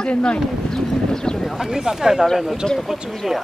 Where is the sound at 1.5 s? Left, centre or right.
Centre.